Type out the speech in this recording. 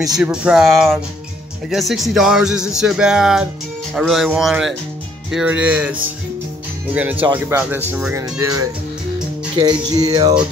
Me super proud. I guess $60 isn't so bad. I really wanted it. Here it is. We're gonna talk about this and we're gonna do it. KGLW.